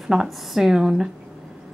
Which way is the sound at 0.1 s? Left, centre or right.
Centre.